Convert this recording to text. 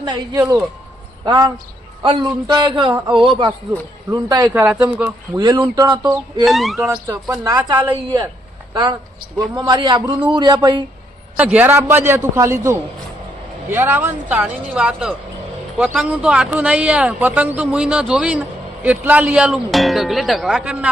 નહીં ગયેલો. હા, અને લૂંટા એક ઓ પાછું લૂંટા એ ખરા. ચમ કે હું એ લૂંટણ હતો, એ લૂંટણ જ છે, પણ ના ચાલે ઈ યાર. કારણ ગોમમાં મારી આબરૂ નું રહ્યા પછી ઘેર આવવા દે તું ખાલી. તું ઘેર આવે ને તાણીની વાત. પતંગ તો આટલું નહીં યાર, પતંગ તો મુઈ ન જોવી ને એટલા લઈ આલું હું, ઢગલે ઢગલા કરી.